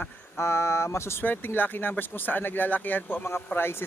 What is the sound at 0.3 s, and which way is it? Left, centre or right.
Speech, left.